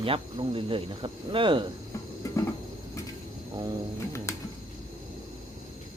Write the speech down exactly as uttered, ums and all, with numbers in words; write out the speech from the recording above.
ยับลงเรื่อยๆนะครับ เนอ โอ้